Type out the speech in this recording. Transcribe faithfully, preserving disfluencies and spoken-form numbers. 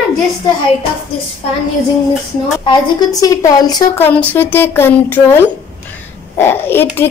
Adjust the height of this fan using this knob. As you could see, it also comes with a control. Uh, it